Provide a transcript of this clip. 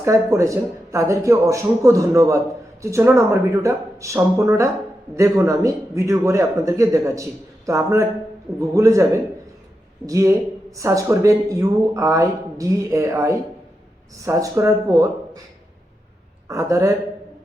Subscribe করেছেন তাদেরকে অসংখ্য ধন্যবাদ। তো চলুন আমার ভিডিওটা সম্পূর্ণটা দেখুন, আমি ভিডিও করে আপনাদেরকে দেখাচ্ছি। তো আপনারা গুগলে যাবেন, গিয়ে সার্চ করবেন UIDAI। Search করার পর আধারের